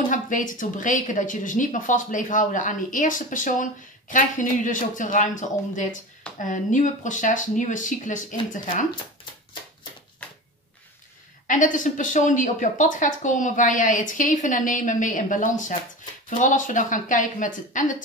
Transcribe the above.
Hebt weten te breken, dat je dus niet meer vast bleef houden aan die eerste persoon, krijg je nu dus ook de ruimte om dit nieuwe proces, nieuwe cyclus in te gaan. En dat is een persoon die op jouw pad gaat komen waar jij het geven en nemen mee in balans hebt. Vooral als we dan gaan kijken met en de